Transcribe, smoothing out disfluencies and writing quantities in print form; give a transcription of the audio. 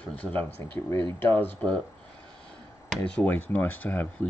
I don't think it really does, but it's always nice to have